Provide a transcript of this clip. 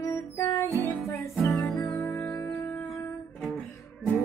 मिलता ये फसाना।